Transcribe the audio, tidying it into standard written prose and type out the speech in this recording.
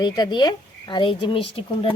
এটা দিয়ে আর এই যে মিষ্টি কুমড়া।